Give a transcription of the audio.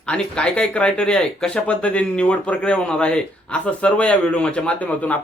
आणि काय काय क्रायटेरिया आहे, कशा पद्धतीने निवड प्रक्रिया होणार आहे, असं सर्व या व्हिडिओच्या माध्यमातून.